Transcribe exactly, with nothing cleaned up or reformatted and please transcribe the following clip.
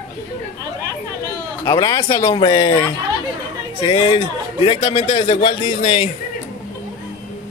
Abrázalo. Abrázalo, hombre. Sí, directamente desde Walt Disney.